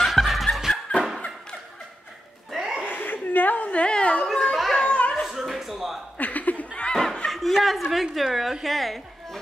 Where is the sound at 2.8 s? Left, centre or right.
Left.